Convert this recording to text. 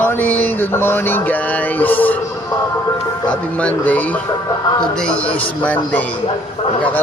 Morning, good morning, guys. Happy Monday. Today is Monday.